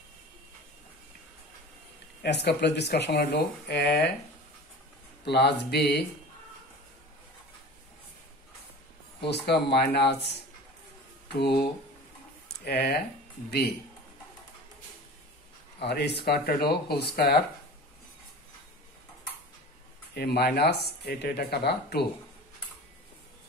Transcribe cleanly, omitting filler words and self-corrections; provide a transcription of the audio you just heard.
A square plus B square সমান হলো A plus B whole square minus 2ab, আর এই স্কোয়ারটা হলো হোল স্কোয়ার, এ মাইনাস এটা এটা কাটা 2।